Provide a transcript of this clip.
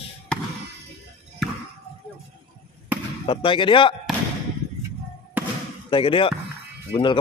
Patay ka diha. Patay ka diha. Bunal ka.